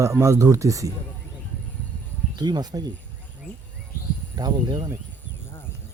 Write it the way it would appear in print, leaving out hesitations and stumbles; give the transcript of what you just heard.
মাছ ধরতেছি। দুই মাছ নাকি ডাবল দেওয়া নাকি?